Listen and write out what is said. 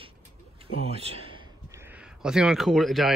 Right, I think I'm gonna call it a day.